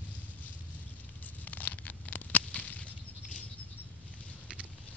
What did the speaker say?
(no speech)